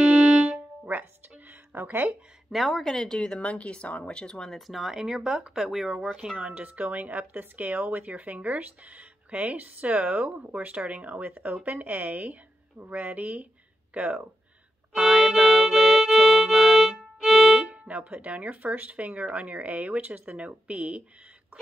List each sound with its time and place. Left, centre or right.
0.0 s music: centre
0.5 s music: right
1.5 s a sound: right
2.5 s a woman's voice: centre
4.6 s speech: centre
6.3 s speech: right
15.0 s speech: centre
15.3 s music: centre
17.6 s speech: right